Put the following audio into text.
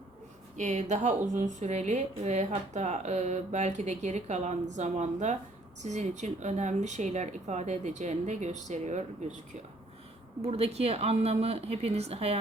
Daha uzun süreli ve hatta belki de geri kalan zamanda sizin için önemli şeyler ifade edeceğini de gösteriyor gözüküyor. Buradaki anlamı hepiniz hayat.